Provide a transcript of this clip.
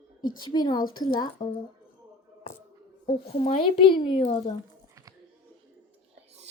2006 la o. Okumayı bilmiyor adam.